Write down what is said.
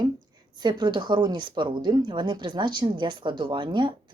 Це природоохоронні споруди, вони призначені для складування.